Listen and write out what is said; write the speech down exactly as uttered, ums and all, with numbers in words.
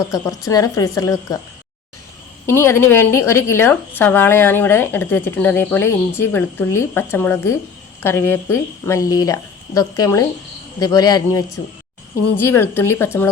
വെക്കുക. കുറച്ച് നേരം ഫ്രീസറിൽ വെക്കുക. ഇനി അതിന് വേണ്ടി ഒരു കിലോ സവാള ഞാനിവിടെ എടുത്ത് വെച്ചിട്ടുണ്ട്. അതേപോലെ ഇഞ്ചി, വെളുത്തുള്ളി, പച്ചമുളക്, കറിവേപ്പ്, മല്ലിയില ഇതൊക്കെ നമ്മൾ ഇതേപോലെ അരിഞ്ഞു വെച്ചു. ഇഞ്ചി, വെളുത്തുള്ളി, പച്ചമുളക്.